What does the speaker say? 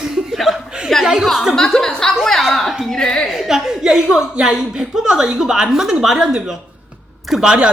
야, 이거 안 맞으면 사고야. 이래. 야, 이거 100% 맞아. 이거 안 맞는 거 말이 안 되면. 그 말이 안.